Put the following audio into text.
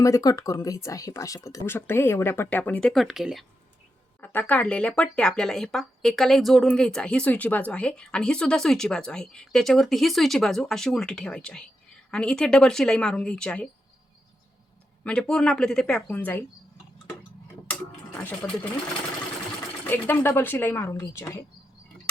मध्ये कट करून घ्यायचं आहे. अशा पद्धतीने बघू शकता, हे एवढ्या पट्ट्या आपण इथे कट केल्या. आता काढलेल्या पट्ट्या आपल्याला हे पा एकाला एक जोडून घ्यायचा. ही सुईची बाजू आहे आणि ही सुद्धा सुईची बाजू आहे. त्याच्यावरती ही सुईची बाजू अशी उलटी ठेवायची आहे आणि इथे डबल शिलाई मारून घ्यायची आहे, म्हणजे पूर्ण आपलं तिथे पॅक होऊन जाईल. अशा पद्धतीने एकदम डबल शिलाई मारून घ्यायची आहे.